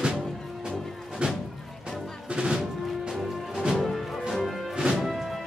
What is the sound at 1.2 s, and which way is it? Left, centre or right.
Music, right.